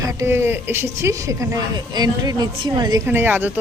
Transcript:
ঘাটে এসেছি, সেখানে এন্ট্রি নিচ্ছি, মানে যেখানে আদত।